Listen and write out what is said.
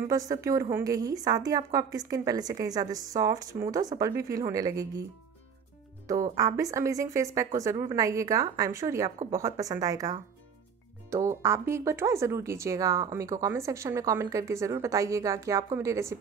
Pimples तो cure होंगे ही, साथ ही आपको आपकी स्किन पहले से कहीं ज़्यादा सॉफ्ट, स्मूथ और सपल भी फील होने लगेगी। तो आप भी इस amazing face pack को ज़रूर बनाइएगा। I am sure ये आपको बहुत पसंद आएगा। तो आप भी एक बार ट्राई ज़रूर कीजिएगा और मेरे को कमेंट सेक्शन में कमेंट करके ज़रूर बताइएगा कि आपको मेरी रेसिपी।